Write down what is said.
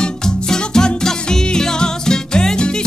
Solo fantasías.